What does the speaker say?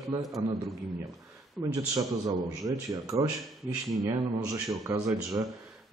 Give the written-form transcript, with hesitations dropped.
A na drugim nie ma. Będzie trzeba to założyć jakoś. Jeśli nie, no może się okazać, że